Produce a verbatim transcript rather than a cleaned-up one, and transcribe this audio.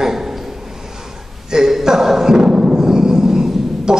Eh, però